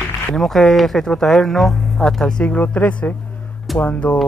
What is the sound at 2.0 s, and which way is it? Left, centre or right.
Speech, centre.